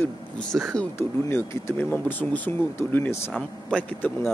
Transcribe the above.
Usaha untuk dunia, kita memang bersungguh-sungguh untuk dunia sampai kita.